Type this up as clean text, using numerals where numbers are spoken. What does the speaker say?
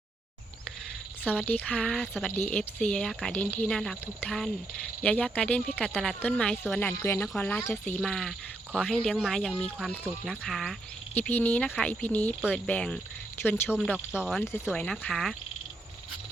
สวัสดีค่ะ สวัสดี FC ยายาการ์เด้นที่น่ารักทุกท่านยายาการ์เด้นพิกัดตลาดต้นไม้สวนด่านเกวียนนครราชสีมา ขอให้เลี้ยงไม้อย่างมีความสุขนะคะ EP นี้นะคะ EP นี้เปิดแบ่งชวนชมดอกซ้อนสวยๆนะคะ